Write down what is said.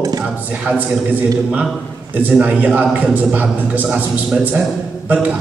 ኣብዚ ሓፂር ግዜ ድማ እዚ ናይ ይኣክል ዝበሃል ምንቅስቃስ ምስ መፀ በቃ።